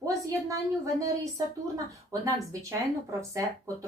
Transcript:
По з'єднанню Венери і Сатурна, однак, звичайно, про все потрошку.